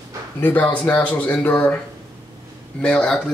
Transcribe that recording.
New Balance Nationals Indoor Male Athlete.